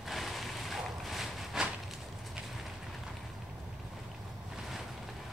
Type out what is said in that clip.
(no speech)